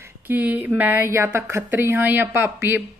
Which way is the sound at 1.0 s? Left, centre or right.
Right.